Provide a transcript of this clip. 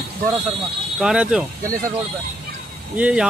गौरव शर्मा। कहाँ रहते हो? जलेसर रोड पर। ये यहाँ।